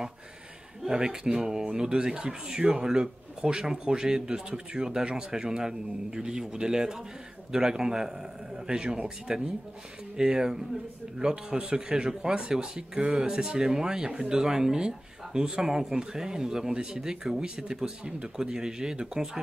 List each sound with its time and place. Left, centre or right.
0.8 s speech: centre